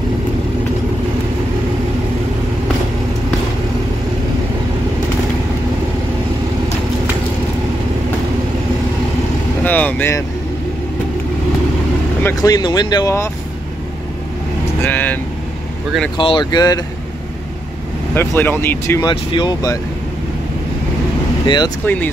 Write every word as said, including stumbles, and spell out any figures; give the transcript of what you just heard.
Oh man. I'm gonna clean the window off and we're gonna call her good. Hopefully don't need too much fuel, but yeah, let's clean these.